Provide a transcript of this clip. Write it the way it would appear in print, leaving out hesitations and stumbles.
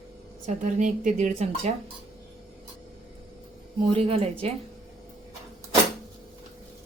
साधारण 1 ते 1.5 चमचा मोहरी घालायचे.